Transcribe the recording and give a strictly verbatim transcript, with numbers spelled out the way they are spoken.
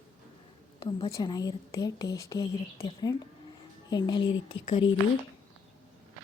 ತುಂಬ ಚೆನ್ನಾಗಿರುತ್ತೆ, ಟೇಸ್ಟಿಯಾಗಿರುತ್ತೆ ಫ್ರೆಂಡ್. ಎಣ್ಣೆಲಿ ಈ ರೀತಿ ಕರೀರಿ.